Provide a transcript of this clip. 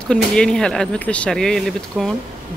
تكون مليانة هالقد مثل ال chariot اللي بتكون.